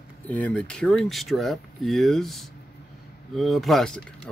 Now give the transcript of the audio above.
And the carrying strap is plastic.